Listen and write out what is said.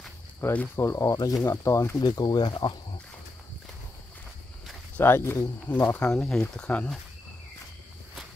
កន្លែងនេះក៏ល្អដែរយើងអត់តន់ដេកវាអស់ស្អែកយើងមកខាងនេះហើយទៅខាងនោះ។